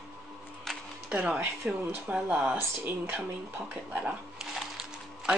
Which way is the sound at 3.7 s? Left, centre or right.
Centre.